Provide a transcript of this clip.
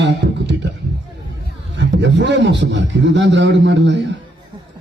குத்திட்டார். எவ்வளவு மோசமா இருக்கு. இதுதான் திராவிட மாடல் ஐயா.